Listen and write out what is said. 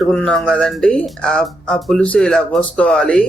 పెట్టుకున్నాం కదండి, ఆ పులుసు ఇలా పోసుకోవాలి.